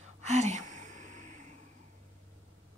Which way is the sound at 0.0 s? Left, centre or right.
Right.